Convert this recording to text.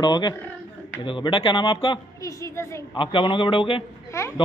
बड़ा हो गया। ये देखो बेटा, क्या नाम है आपका? ईशिता सिंह। आप क्या बनोगे बड़े होके?